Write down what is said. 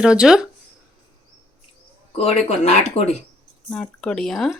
ఈరోజు కోడి కూర, నాటుకోడి. నాటుకోడియా?